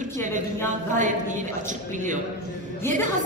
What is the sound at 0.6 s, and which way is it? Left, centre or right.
Speech, right.